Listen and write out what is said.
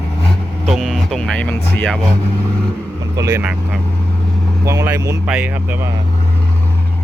ตรงไหนมันเสียบ่ มันก็เลยหนักครับ พวงมาลัยหมุนไปครับ แต่ว่า